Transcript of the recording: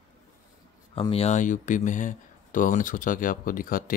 हम यहाँ यूपी में हैं तो हमने सोचा कि आपको दिखाते।